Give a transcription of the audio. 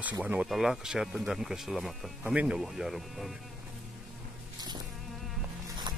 Subhanahu wa Ta'ala kesehatan dan keselamatan. Amin ya Allah ya Rabbal Alamin.